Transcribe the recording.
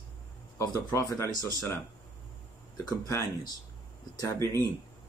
Of the Prophet ﷺ, the companions, the Tabi'een,